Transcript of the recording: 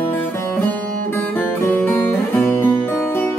(no speech)